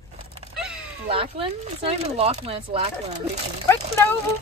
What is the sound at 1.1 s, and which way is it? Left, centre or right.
Speech, centre.